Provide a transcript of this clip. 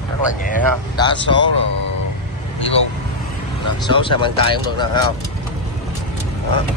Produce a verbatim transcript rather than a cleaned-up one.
Rất là nhẹ ha, đá số rồi đi luôn. Đó, số xe bằng tay cũng được nè, thấy không? Đó.